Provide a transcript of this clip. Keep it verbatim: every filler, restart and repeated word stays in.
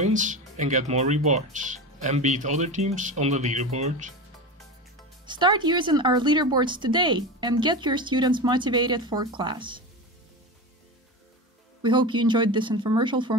Points and get more rewards, and beat other teams on the leaderboard. Start using our leaderboards today and get your students motivated for class. We hope you enjoyed this infomercial for